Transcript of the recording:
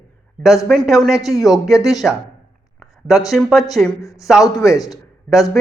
Dustbin ठेवण्याची योग्य दिशा: दक्षिण पश्चिम, south west. Dustbin.